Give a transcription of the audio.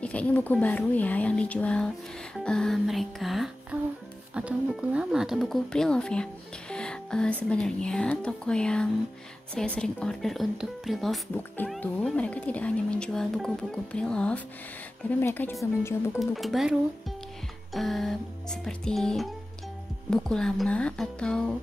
Ya, kayaknya buku baru ya yang dijual mereka, oh, atau buku lama atau buku preloved ya. Sebenarnya toko yang saya sering order untuk preloved book itu, mereka tidak hanya menjual buku-buku preloved, tapi mereka juga menjual buku-buku baru, seperti buku lama atau